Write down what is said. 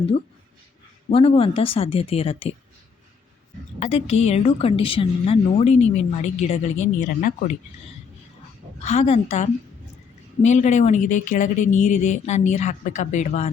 ಒಣಗುವಂಥ ಸಾಧ್ಯತೆ ಇರುತ್ತೆ. ಅದಕ್ಕೆ ಎರಡೂ ಕಂಡೀಷನನ್ನು ನೋಡಿ ನೀವೇನು ಮಾಡಿ ಗಿಡಗಳಿಗೆ ನೀರನ್ನು ಕೊಡಿ. ಹಾಗಂತ ಮೇಲ್ಗಡೆ ಒಣಗಿದೆ, ಕೆಳಗಡೆ ನೀರಿದೆ, ನಾನು ನೀರು ಹಾಕಬೇಕಾ ಬೇಡವಾ?